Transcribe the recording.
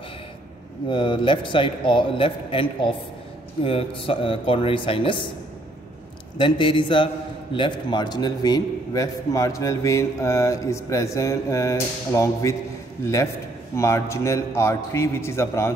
left side or left end of coronary sinus. Then there is a left marginal vein. Left marginal vein is present along with left marginal artery, which is a branch.